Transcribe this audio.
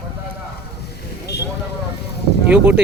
ಇವು ಬಿಟ್ಟು.